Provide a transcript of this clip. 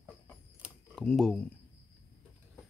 Cũng buồn.